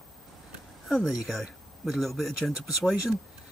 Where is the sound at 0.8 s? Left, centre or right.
Centre.